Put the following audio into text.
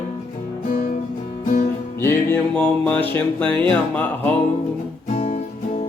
မြေပြင်ပေါ်မှာ ရှင်သန်ရမှာ အဟုတ်။